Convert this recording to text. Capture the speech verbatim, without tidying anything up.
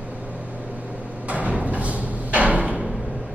(no speech)